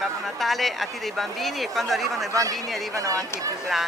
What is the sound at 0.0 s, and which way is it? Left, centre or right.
Speech, centre.